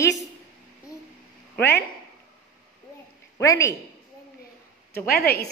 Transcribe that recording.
Is rainy. The weather is.